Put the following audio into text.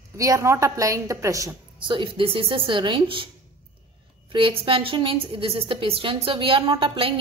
We are not applying the pressure. So if this is a syringe, free expansion means this is the piston. So we are not applying